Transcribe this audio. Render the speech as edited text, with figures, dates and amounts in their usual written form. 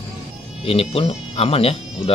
Ini pun aman ya, udah.